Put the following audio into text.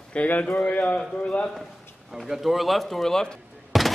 Okay, you got a doorway left. We got door left, door left.